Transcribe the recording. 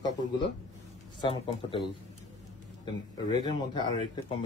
কাপড়গুলো summer comfortable. দেন red এর মধ্যে আরো একটা।